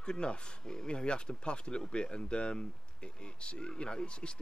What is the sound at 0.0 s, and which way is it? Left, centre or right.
Speech, left.